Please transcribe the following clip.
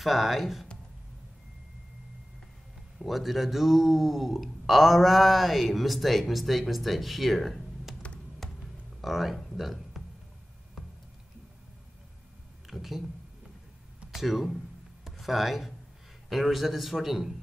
5. What did I do? All right, mistake, mistake, mistake here. All right, done. Okay, 2, 5, and the result is 14.